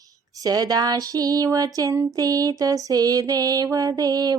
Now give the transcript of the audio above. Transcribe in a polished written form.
सदाशिव चिंतित से देव देव.